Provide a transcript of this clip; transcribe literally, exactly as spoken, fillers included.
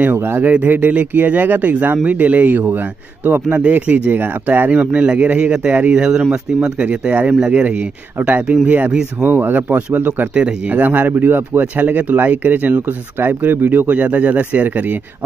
होगा। अगर इधर डिले किया जाएगा तो एग्जाम भी डिले ही होगा। तो अपना देख लीजिएगा, अब तैयारी में अपने लगे रहिएगा, तैयारी इधर उधर मस्ती मत करिए, तैयारी में लगे रहिए। और टाइपिंग भी अभी हो अगर पॉसिबल तो करते रहिए। अगर हमारा वीडियो आपको अच्छा लगे तो लाइक करिए, चैनल को सब्सक्राइब करिए, वीडियो को ज़्यादा से ज़्यादा शेयर करिए।